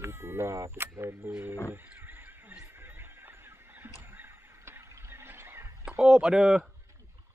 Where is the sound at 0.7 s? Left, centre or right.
Right.